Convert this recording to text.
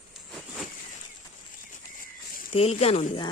తేలిగ్గానే ఉంది.